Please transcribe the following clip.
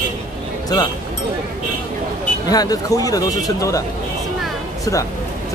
真的。你看这扣一的都是郴州的。是吗？是的。